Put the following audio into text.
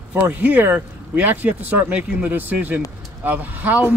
For here, we actually have to start making the decision of how